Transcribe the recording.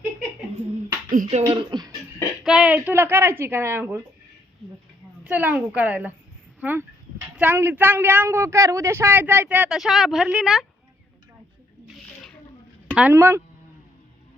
तर काय तुला करायची का नाही आंघोळ? चल आंघोळ करायला. हां, चांगली चांगली आंघोळ कर, उद्या शाळेत जायचंय. आता शाळा भरली ना? आणि मग.